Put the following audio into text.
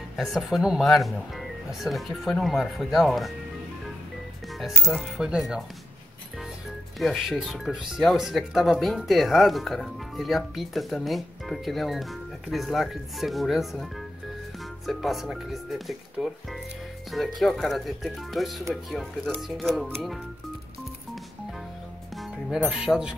Essa foi no mar, meu. Essa daqui foi no mar, foi da hora. Essa foi legal. Que achei superficial. Esse daqui tava bem enterrado, cara. Ele apita também, porque ele é aqueles lacres de segurança, né? Você passa naqueles detector. Isso daqui, ó, cara, detectou isso daqui, ó, um pedacinho de alumínio. Primeiro achado, acho